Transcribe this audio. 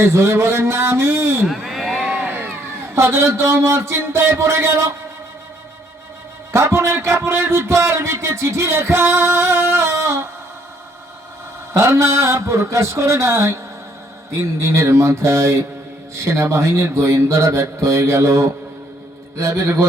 জোরে বলেন না আমিন। হযরত ওমর চিন্তায় পড়ে গেল। কাপড়ের ভিতর আরবিতে চিঠি লেখা, তার নাম প্রকাশ করে নাই। 3 দিনের মাথায় সেনাবাহিনীর গোয়েন্দারা ব্যর্থ হয়ে গেল, র্যাবের।